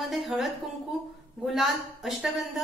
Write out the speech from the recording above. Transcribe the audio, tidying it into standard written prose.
हळद कुंकू, गुलाल, अष्टगंध.